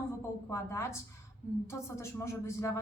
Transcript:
Poukładać. To, co też może być dla Was.